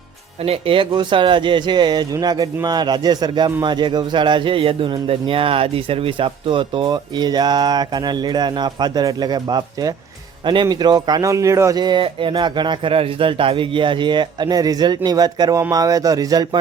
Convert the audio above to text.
અને એ ગૌશાળા જે છે એ જુનાગઢમાં રાજેસર ગામમાં જે ગૌશાળા છે યદુનંદન, ત્યાં આદિ સર્વિસ આપતો હતો. એ જ આ કાના લીડાના ફાધર એટલે કે બાપ છે. અને મિત્રો, કાનો લીડો છે એના ઘણા ખરા રિઝલ્ટ આવી ગયા છે. અને રિઝલ્ટની વાત કરવામાં આવે તો રિઝલ્ટ પણ.